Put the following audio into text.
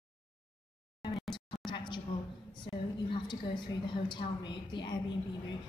Contractual, so you have to go through the hotel route, the Airbnb route.